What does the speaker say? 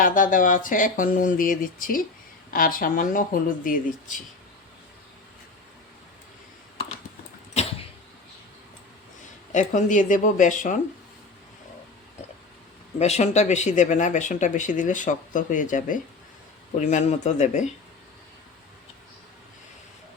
আদা দেওয়া আছে, এখন নুন দিয়ে দিচ্ছি আর সামান্য হলুদ দিয়ে দিচ্ছি। এখন দিয়ে দেব বেসন। বেসনটা বেশি দেবে না, বেসনটা বেশি দিলে শক্ত হয়ে যাবে, পরিমাণ মতো দেবে।